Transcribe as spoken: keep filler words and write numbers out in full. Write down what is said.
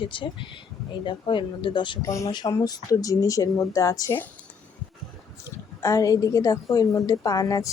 এসেছে। এই দেখো, এর মধ্যে দশকর্মা সমস্ত জিনিস এর মধ্যে আছে। আর এদিকে দেখো, এর মধ্যে পান আছে।